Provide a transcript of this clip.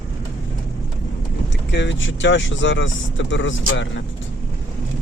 Таке відчуття, що зараз тебе розверне тут.